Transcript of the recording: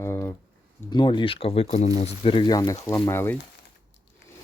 Дно ліжка виконано з дерев'яних ламелей.